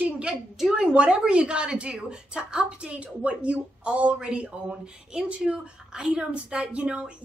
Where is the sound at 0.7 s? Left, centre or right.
Right.